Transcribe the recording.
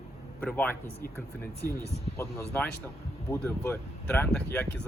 Приватність і конфіденційність однозначно буде в трендах, як і